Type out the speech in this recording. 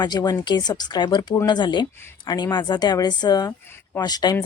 माझे 1K subscriber पूर्ण झाले आणि माझा त्यावेळेस वॉच टाईम.